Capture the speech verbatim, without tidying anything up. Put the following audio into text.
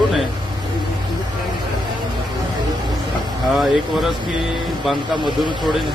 ને હા, એક વર્ષથી બાંધકામ અધૂરું છોડીને.